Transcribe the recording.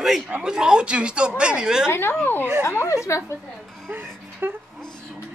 What's wrong with you? He's still a baby, man. I know. I'm always rough with him.